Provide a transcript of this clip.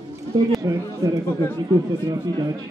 To nie trzech, czterech ochotników potrafi dać.